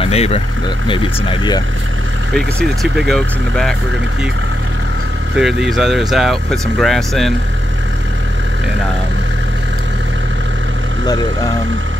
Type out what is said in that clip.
My neighbor, but maybe it's an idea. But you can see the two big oaks in the back. We're going to keep clear these others out, put some grass in, and let it